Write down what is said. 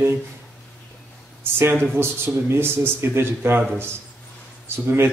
Sendo-vos submissas e dedicadas.